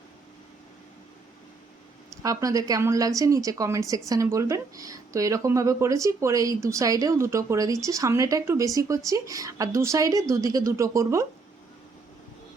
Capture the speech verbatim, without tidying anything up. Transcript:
আপনাদের কেমন লাগছে নিচে কমেন্ট সেকশানে বলবেন। তো এরকমভাবে করেছি, করে এই দু সাইডেও দুটো করে দিচ্ছি। সামনেটা একটু বেশি করছি আর দু সাইডে দুদিকে দুটো করব।